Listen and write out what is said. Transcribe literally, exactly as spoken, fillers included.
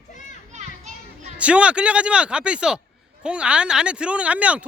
지용아, 끌려가지 마. 앞에 있어. 공 안, 안에 들어오는 한 명.